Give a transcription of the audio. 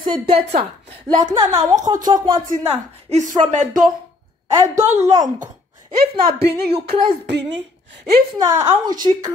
Say Delta. Like now I wan come talk one thing now. It's from Edo. Edo long. If na Benin, you craze Benin. If na Auchi.